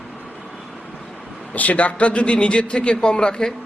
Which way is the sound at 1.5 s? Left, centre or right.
Left.